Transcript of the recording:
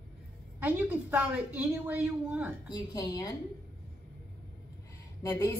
And you can style it any way you want. You can. Now these